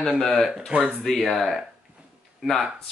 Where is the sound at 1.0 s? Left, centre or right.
Centre.